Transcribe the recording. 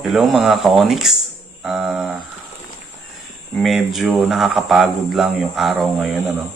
Hello mga ka-Onyx. Medyo nakakapagod lang yung araw ngayon, ano?